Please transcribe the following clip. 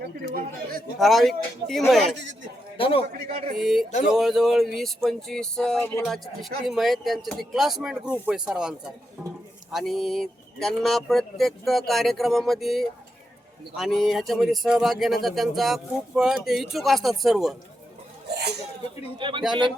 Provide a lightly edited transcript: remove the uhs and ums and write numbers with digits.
ठराविक टीम आहे, ती जवळजवळ 20-25 मुलाची ती टीम आहे. त्यांचे ती क्लासमेट ग्रुप आहे सर्वांचा आणि त्यांना प्रत्येक कार्यक्रमामध्ये आणि ह्याच्यामध्ये सहभाग घेण्याचा त्यांचा खूप ते इच्छुक असतात सर्व. त्यानंतर.